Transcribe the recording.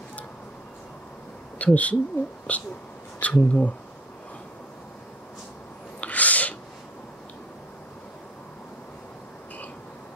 这是真的。